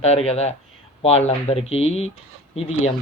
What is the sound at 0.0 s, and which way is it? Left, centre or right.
Speech, left.